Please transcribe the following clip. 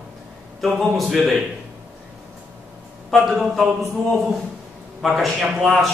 Então vamos ver aí. Padrão Taurus novo, uma caixinha plástica.